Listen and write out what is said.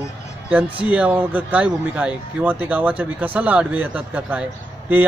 त्यांची यामागं काय भूमिका आहे किंवा ते गावाच्या विकासाला आडवे येतात का काय ते.